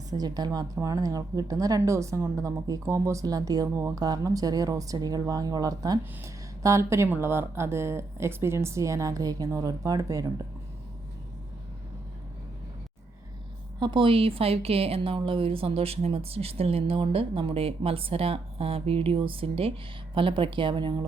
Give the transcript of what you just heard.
Message ഇട്ടാൽ മാത്രമാണ് നിങ്ങൾക്ക് കിട്ടുന്നത്. 2 ദിവസം കൊണ്ട് നമുക്ക് ഈ കോമ്പോസ് എല്ലാം തീർന്നു പോകും. കാരണം ചെറിയ റോസ് ചെടികൾ വാങ്ങി വളർത്താൻ താല്പര്യമുള്ളവർ, അത് എക്സ്പീരിയൻസ് ചെയ്യാൻ ആഗ്രഹിക്കുന്നവർ ഒരുപാട് പേരുണ്ട്. അപ്പോൾ ഈ 5K എന്നുള്ള ഒരു സന്തോഷ നിമിഷത്തിൽ നിന്നുകൊണ്ട് നമ്മുടെ മത്സര വീഡിയോസിന്റെ ഫലപ്രഖ്യാപനങ്ങളും.